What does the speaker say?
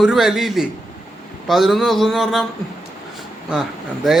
ഒരു വിലയില്ലേ? 11 ദിവസം എന്ന് പറഞ്ഞാൽ എന്തായാലും.